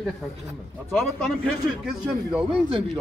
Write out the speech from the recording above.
Ցավը տանեմ, քեզ չեմ վիրավորում, ինձ են վիրավորում։